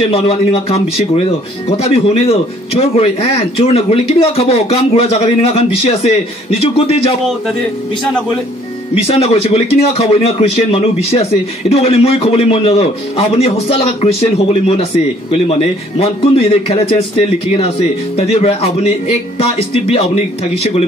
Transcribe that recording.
Manu khan enika kam bishi kore toh. Kotha bi hune toh. Chor kore, chor na kurile kinika khabo? Kam kura jaga te enika khan bishi ase. Niju kote jabo, tate misa na koile, misa na koise koile kinika khabo? Enika Christian manu bishi ase. Etu karne moi kobole mon jai toh, apuni hosa laga Christian hobole mon ase koile mane, moikhan kuntu yate Galatians te likhi kena ase, tate para apuni ekta step bi apuni thakishe koile